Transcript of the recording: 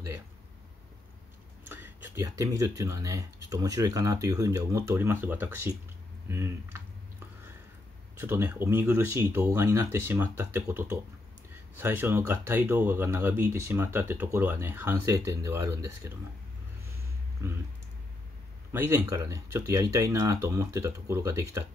で、ちょっとやってみるっていうのはね、ちょっと面白いかなというふうには思っております、私。うん。ちょっとね、お見苦しい動画になってしまったってことと、最初の合体動画が長引いてしまったってところはね、反省点ではあるんですけども。うん。まあ、以前からね、ちょっとやりたいなと思ってたところができた。